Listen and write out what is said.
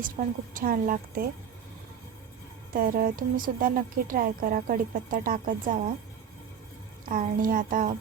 पण खूप छान लागते. तर तुम्हीसुद्धा नक्की ट्राय करा, कढीपत्ता टाकत जावा. आणि आता.